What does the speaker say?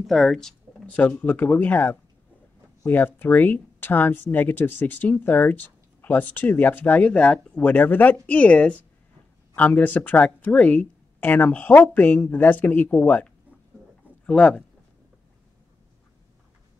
Thirds. So look at what we have. We have 3 times negative 16 thirds plus 2. The absolute value of that, whatever that is, I'm going to subtract 3, and I'm hoping that that's going to equal what? 11.